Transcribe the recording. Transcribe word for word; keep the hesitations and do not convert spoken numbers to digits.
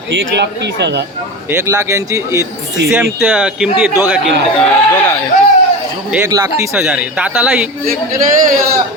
एक लाख तीस हजार. एक लाख यांची सेम किमती आहेत दोघा किमती अं, दोघा यांची एक लाख तीस हजार आहे. दातालाही?